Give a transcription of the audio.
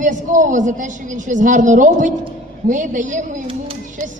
Обов'язково за те, що він щось гарно робить, ми даємо йому щось.